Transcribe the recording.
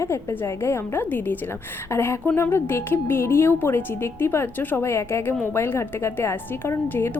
একটা জায়গায় আমরা দিয়ে দিয়েছিলাম। আর এখন আমরা দেখে বেরিয়েও পড়েছি, দেখতেই পাচ্ছ সবাই একে একে মোবাইল ঘাঁটতে ঘাঁটতে আসছি, কারণ যেহেতু।